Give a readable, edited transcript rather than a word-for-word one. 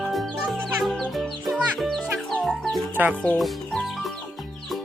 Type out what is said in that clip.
ตัวสีขาวชื่อว่าชาโค ชาโค